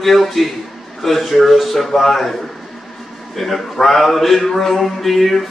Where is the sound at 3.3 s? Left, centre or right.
Centre.